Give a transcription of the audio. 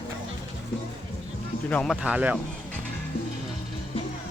พี่น้องมาถาแล้ว